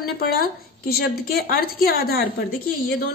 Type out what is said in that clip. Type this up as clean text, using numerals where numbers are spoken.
हमने पढ़ा कि शब्द के अर्थ के आधार पर, देखिए ये दोनों।